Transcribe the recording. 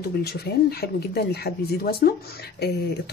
بالشوفان حلو جدا اللي حابب يزيد وزنه.